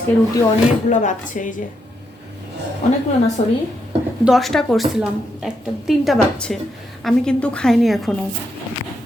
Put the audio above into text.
রুটি অনেকগুলো বাজছে, এই যে অনেকগুলো না সরি 10টা করছিলাম, একটা 3টা বাজছে, আমি কিন্তু খাইনি এখনও।